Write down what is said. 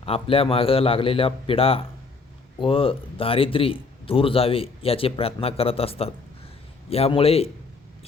आपल्या मागं लागलेल्या पीडा व दारिद्र्य दूर जावे याचे प्रार्थना करत असतात. यामुळे.